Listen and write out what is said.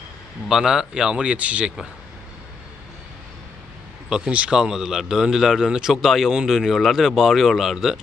Bana yağmur yetişecek mi? Bakın hiç kalmadılar. Döndüler döndü. Çok daha yoğun dönüyorlardı ve bağırıyorlardı.